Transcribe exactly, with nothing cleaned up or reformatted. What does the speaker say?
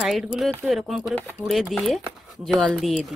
সাইডগুলো একটু এরকম করে খুঁড়ে দিয়ে জল দিয়ে দিই।